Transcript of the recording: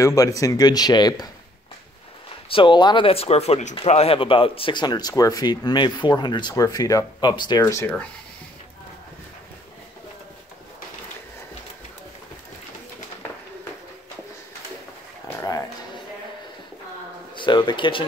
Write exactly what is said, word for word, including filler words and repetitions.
But it's in good shape. So a lot of that square footage, we probably have about six hundred square feet, and maybe four hundred square feet up upstairs here. All right. So the kitchen.